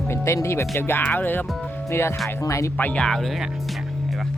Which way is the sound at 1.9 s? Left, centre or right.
Left.